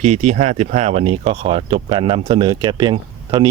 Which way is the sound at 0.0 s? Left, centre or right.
Right.